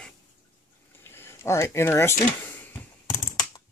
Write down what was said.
All right, interesting.